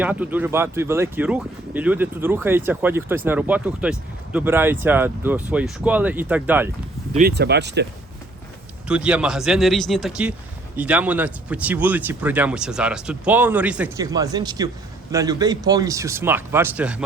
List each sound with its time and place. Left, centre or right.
0.0 s speech: centre
7.1 s speech: right
8.9 s speech: centre